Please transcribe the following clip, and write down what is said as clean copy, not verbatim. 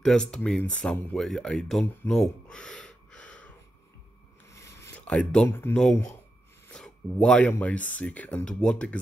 Test me in some way, I don't know. I don't know why am I sick and what